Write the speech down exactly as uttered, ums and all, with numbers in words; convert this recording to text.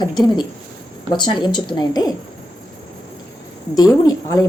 పద్దెనిమిది వచనాలు ఏం చెప్తున్నాయంటే, దేవుని ఆలయం.